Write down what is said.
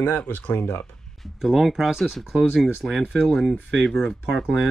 And that was cleaned up. The long process of closing this landfill in favor of parkland.